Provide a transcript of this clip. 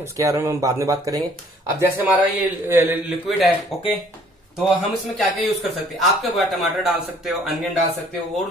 उसके बारे में हम बाद में बात करेंगे। अब जैसे हमारा ये लिक्विड है, ओके, तो हम इसमें क्या क्या यूज कर सकते हैं। आपके पास टमाटर डाल सकते हो, अनियन डाल सकते हो और।